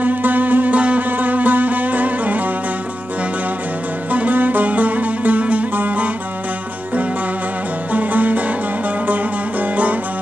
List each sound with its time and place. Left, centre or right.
0.0 s music: right
4.1 s music: right
7.9 s music: right